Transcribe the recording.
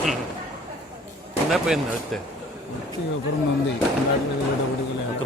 పోయింది అయితే. వచ్చి ఒకరు ఉంది.